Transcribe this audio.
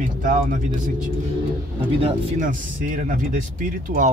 Mental, na vida financeira, na vida espiritual.